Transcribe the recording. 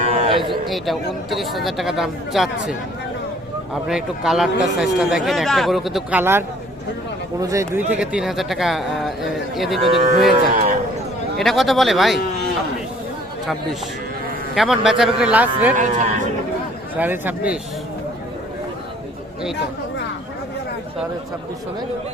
এই যে এইটা 29,000 টাকা দাম চাচ্ছে। আপনার একটু কালারটা সাইজটা দেখেন, একটা গরু কিন্তু কালার অনুযায়ী 2 থেকে 3 হাজার টাকা এদিক ওদিক হয়ে যায়। এটা কত বলে ভাই? 26। কেমন বেচা বিক্রি লাস্ট রেট? 26.5। এইটা 26.5 হলে।